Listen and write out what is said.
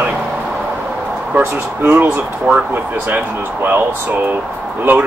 Of course, there's oodles of torque with this engine as well, so loaded.